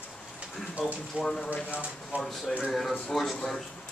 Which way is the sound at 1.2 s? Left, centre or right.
Right.